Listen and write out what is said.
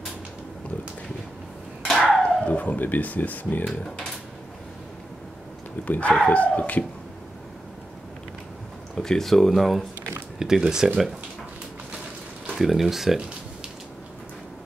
Okay. Do from baby smear. We put inside first to keep. Okay, so now you take the set, right? Take the new set.